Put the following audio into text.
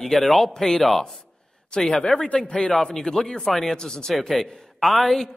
You get it all paid off. So you have everything paid off, and you could look at your finances and say, okay, I